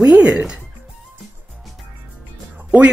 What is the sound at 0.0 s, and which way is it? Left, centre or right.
Music, right.